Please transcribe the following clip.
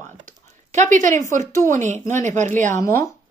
Capitolo infortuni, non ne parliamo.